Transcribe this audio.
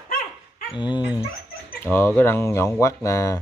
Ừ. Rồi cái răng nhọn quắt nè.